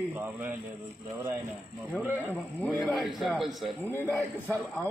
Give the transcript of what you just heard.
Problem ఏం లేదు. ఇప్పుడు ఎవరు ఆయన? ఎవరైనా ముని నాయక్. సర్పంచ్ సార్. ముని నాయక్ సార్.